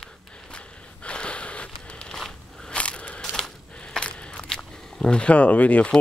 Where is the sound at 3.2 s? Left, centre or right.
Centre.